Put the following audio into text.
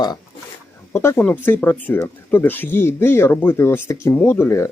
Отак воно все і працює. Тобі ж є ідея робити ось такі модулі.